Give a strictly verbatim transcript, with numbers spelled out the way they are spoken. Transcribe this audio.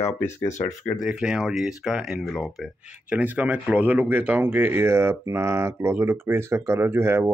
आप इसके सर्टिफिकेट देख लें और ये इसका एनवेलप है। चलें इसका मैं क्लोजर लुक देता हूँ कि अपना क्लोजर लुक पे इसका कलर जो है वो।